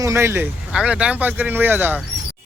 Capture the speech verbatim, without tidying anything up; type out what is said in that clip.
નહીં લે, આગળ ટાઈમ પાસ કરીને વયા જા.